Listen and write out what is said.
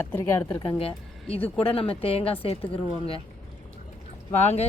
கத்திரிக்காய் எடுத்துருக்கோங்க. இது கூட நம்ம தேங்காய் சேர்த்துக்கிருவோங்க. வாங்க.